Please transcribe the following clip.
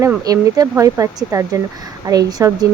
এমনিতে ভয় পাচ্ছি তার জন্য। আর এই সব জিনিস।